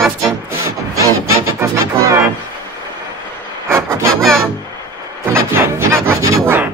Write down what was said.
Very, very close my car. Oh, okay, well, come back here. You're not going anywhere.